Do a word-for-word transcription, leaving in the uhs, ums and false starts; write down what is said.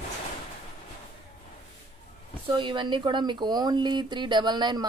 So ఇవన్నీ కూడా మీకు only three double nine.